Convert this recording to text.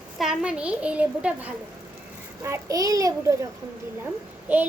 তার মানে এই লেবুটা ভালো। আর এই লেবুটা যখন দিলাম, এই